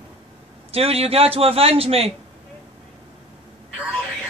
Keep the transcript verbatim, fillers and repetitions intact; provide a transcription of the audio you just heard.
Dude, you got to avenge me!